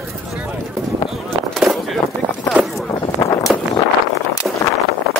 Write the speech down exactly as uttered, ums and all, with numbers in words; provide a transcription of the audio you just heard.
Pick up.